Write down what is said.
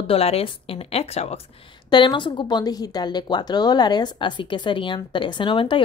Dólares en Extrabox. Tenemos un cupón digital de $4, así que serían $13.98.